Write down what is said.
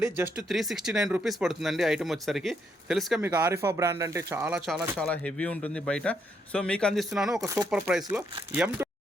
Just 369 rupees పడుతుందండి item వచ్చేసరికి. తెలుసుగా మీకు ఆరిఫా బ్రాండ్ అంటే చాలా చాలా చాలా హెవీ ఉంటుంది బయట. సో మీకు అందిస్తున్నాను ఒక సూపర్ ప్రైస్లో. ఎం.